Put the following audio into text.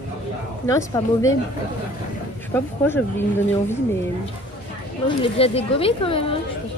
Non, c'est pas mauvais. Je sais pas pourquoi j'avais me donner envie, mais... Non, je l'ai bien dégommé quand même. Hein. Je pense.